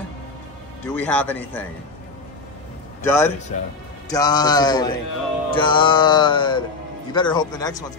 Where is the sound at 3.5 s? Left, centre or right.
Centre.